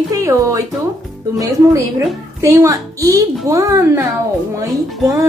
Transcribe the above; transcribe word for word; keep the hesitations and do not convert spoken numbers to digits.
trinta e oito, do mesmo livro, tem uma iguana, ó, uma iguana.